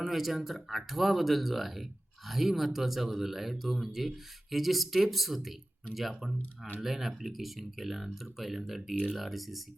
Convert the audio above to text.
याच्यानंतर आठवा बदल जो आहे, हाही महत्त्वाचा बदल आहे, तो म्हणजे हे जे स्टेप्स होते, म्हणजे आपण ऑनलाईन ॲप्लिकेशन केल्यानंतर पहिल्यांदा DLRCC.